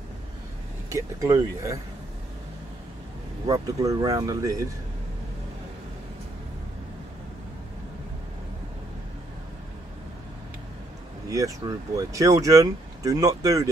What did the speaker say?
You get the glue, yeah? Rub the glue round the lid. Yes, rude boy. Children, do not do